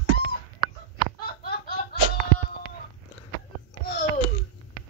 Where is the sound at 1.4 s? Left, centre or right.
Left.